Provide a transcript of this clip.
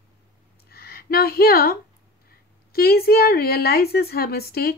Now here, Kezia realizes her mistake.